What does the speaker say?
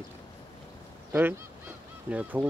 네, 보고.